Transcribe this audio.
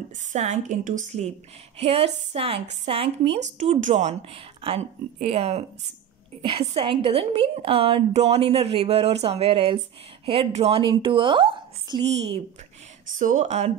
Sank into sleep. Here sank means to drown, and sank doesn't mean drawn in a river or somewhere else. Here drawn into a sleep. So